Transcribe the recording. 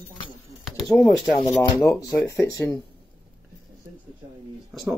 So it's almost down the line, look, so it fits in. That's not